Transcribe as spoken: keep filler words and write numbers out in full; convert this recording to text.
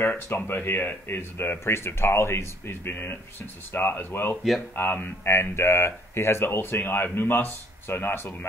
Ferret Stomper here is the Priest of Taal. He's he's been in it since the start as well. Yep. Um, and uh, he has the All-Seeing Eye of Numas, so nice little.